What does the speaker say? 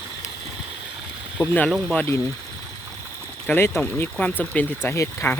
กบเนื้อลงบ่อดิน ก็เลยต้องมีความจำเป็นที่จะเฮ็ดข้าง